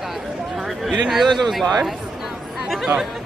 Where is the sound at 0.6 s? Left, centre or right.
Centre.